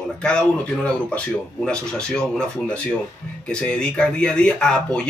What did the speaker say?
Cada uno tiene una agrupación, una asociación, una fundación que se dedica día a día a apoyar.